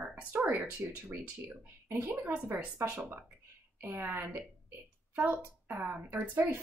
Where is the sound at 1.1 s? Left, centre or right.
Right.